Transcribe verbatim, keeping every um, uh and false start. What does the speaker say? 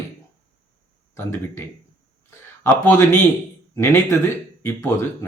தந்துவிட்டேன். அப்போது நீ நினைத்தது இப்போது.